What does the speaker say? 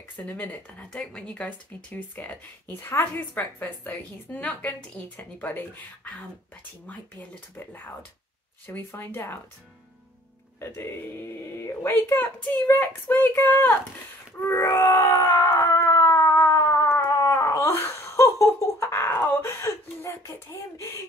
In a minute, and I don't want you guys to be too scared. He's had his breakfast, so he's not going to eat anybody, but he might be a little bit loud. Shall we find out? Ready? Wake up, T-Rex, wake up! Oh, wow, look at him.